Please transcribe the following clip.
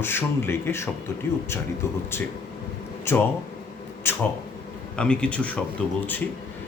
ঘর্ষণ লেগে শব্দটি উচ্চারিত হচ্ছে। চ, ছ। আমি কিছু শব্দ বলছি।